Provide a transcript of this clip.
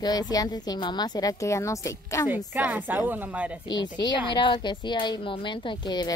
Yo decía antes que mi mamá, ¿será que ella no se cansa? Se cansa uno, madre. Y sí, yo miraba que sí hay momentos en que de